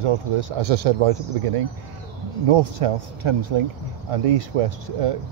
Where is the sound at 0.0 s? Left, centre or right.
Right.